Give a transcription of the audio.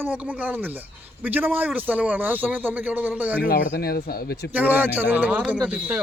നോക്കുമ്പോൾ കാണുന്നില്ല. വിജനമായ ഒരു സ്ഥലമാണ്. ആ സമയത്ത് അമ്മയ്ക്ക് അവിടെ വരേണ്ട കാര്യമില്ല. അവിടെ തന്നെ അത് വെച്ച് ഞങ്ങൾ ആ ചരവിന്റെ പുറത്ത് തന്നെ.